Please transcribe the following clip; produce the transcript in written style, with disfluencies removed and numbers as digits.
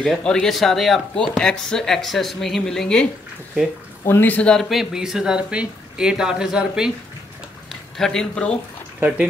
और ये सारे आपको XXS में ही मिलेंगे। 19,000 पे, 20,000 पे, 8 8,000 पे, 13 प्रो। 13।